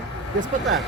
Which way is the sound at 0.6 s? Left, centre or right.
Centre.